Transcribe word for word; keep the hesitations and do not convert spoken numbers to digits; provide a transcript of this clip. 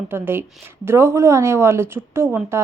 ఉంటుంది. ద్రోహులు అనేవాళ్ళు చుట్టూ ఉంటారు.